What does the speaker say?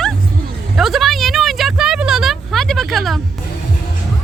E o zaman yeni oyuncaklar bulalım. Hadi bakalım.